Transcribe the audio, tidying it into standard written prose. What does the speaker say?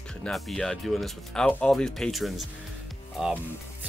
Could not be doing this without all these patrons.